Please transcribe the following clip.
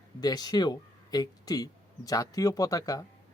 দেশেও একটি জাতীয় পতাকা।